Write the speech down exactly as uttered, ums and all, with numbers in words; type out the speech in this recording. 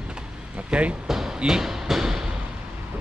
Ok? I.